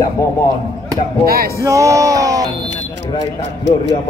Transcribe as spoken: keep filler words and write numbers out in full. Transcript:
Momon, Momon. Raita Gloria.